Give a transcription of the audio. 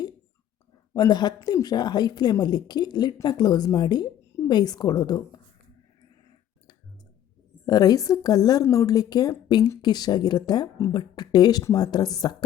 ಒಂದು 10 ನಿಮಿಷ high ಫ್ಲೇಮಲ್ಲಿಕ್ಕಿ ಲಿಡ್ನ close ಮಾಡಿ ಬೇಯಿಸ್ಕೊಳ್ಳೋದು. ರೈಸ್ ಕಲ್ಲರ್ ನೋಡಲಿಕ್ಕೆ ಪಿಂಕಿಶ್ ಆಗಿರುತ್ತೆ, ಬಟ್ ಟೇಸ್ಟ್ ಮಾತ್ರ ಸಖತ್.